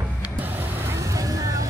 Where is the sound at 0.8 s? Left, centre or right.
Right.